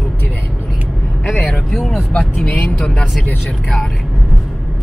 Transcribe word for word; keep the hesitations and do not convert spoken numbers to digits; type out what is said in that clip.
Fruttivendoli. È vero, è più uno sbattimento andarseli a cercare.